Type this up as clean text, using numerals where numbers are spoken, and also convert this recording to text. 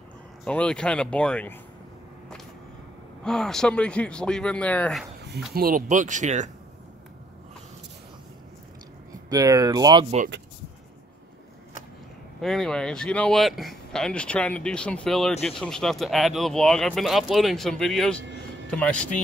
I'm really kind of boring. Somebody keeps leaving their little books here. Their logbook. Anyways, you know what? I'm just trying to do some filler, get some stuff to add to the vlog. I've been uploading some videos to my Steam.